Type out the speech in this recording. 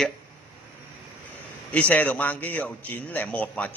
IC được mang ký hiệu 901 và.